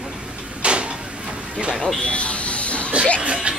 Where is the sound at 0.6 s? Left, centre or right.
Right.